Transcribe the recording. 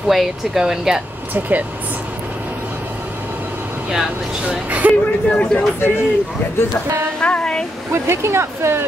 Way to go and get tickets. Yeah, literally. Hi. We're picking up for